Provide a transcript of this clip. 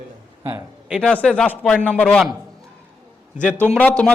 হ্যাঁ, এটা আছে just point number 1, যে তোমরা তোমাদের।